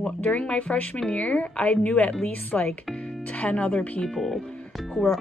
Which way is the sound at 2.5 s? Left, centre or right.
Left.